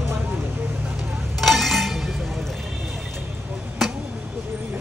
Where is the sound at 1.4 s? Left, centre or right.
Centre.